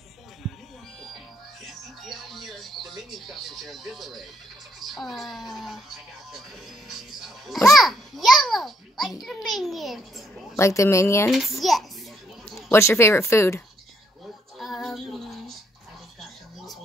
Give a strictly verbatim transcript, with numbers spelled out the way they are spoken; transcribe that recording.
Uh, ah, yellow, like the Minions. Like the Minions? Yes. What's your favorite food? Um.